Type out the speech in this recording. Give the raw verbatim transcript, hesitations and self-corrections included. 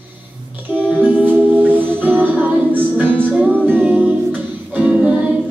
Give your heart and soul to me, and I.